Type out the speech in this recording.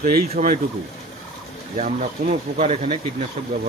তো এই সময়টুকু যে আমরা কোনো প্রকার এখানে কীটনাশক ব্যবহার।